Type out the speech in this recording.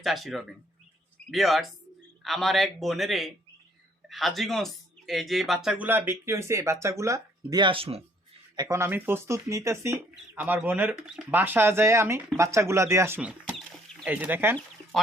চাষি রবিন। ভিউয়ার্স, আমার এক বোনেরে হাজীগঞ্জ এই যে বাচ্চাগুলা বিক্রি হয়েছে, এই বাচ্চাগুলা দিয়ে আসমু। এখন আমি প্রস্তুত নিতেছি, আমার বোনের বাসা যায় আমি বাচ্চাগুলা দিয়ে আসমু। এই যে দেখেন।